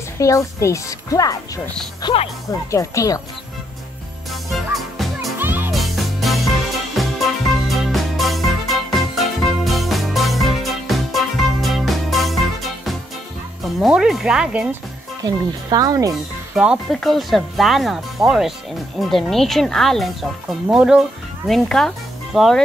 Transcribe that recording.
Fails, they scratch or strike with their tails. Komodo dragons can be found in tropical savanna forests in Indonesian islands of Komodo, Rinca, Flores.